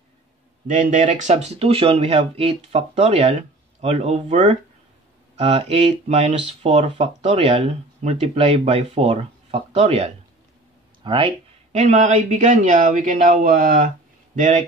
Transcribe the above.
Then direct substitution, we have 8 factorial all over 8 minus 4 factorial multiplied by 4 factorial. Alright? And mga kaibigan, we can now direct